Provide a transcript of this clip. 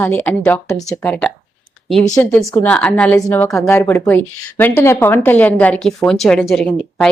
అని డాక్టర్లు చెప్పారట. ఈ విషయం తెలుసుకున్న అన్నా లెజ్నోవా కంగారు పడిపోయి వెంటనే పవన్ కళ్యాణ్ గారికి ఫోన్ చేయడం జరిగింది.